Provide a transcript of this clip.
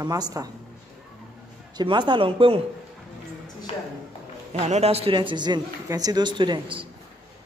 Master. Ṣèbí master ló ń pè wọ́n. And another student is in. You can see those students.